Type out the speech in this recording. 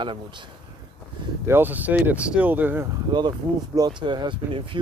Alamut. They also say that still a lot of wolf blood has been infused.